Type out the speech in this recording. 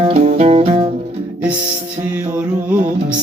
İstiyorum.